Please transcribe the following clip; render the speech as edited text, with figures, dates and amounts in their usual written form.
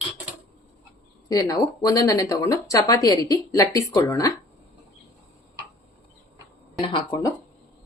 ಇದನ್ನು ನಾವು ಒಂದೊಂದನ್ನೇ ತಗೊಂಡು ಚಪಾತಿಯ ರೀತಿ ಲಟ್ಟಿಸ್ಕೊಳ್ಳೋಣ. ಹಾಕೊಂಡು.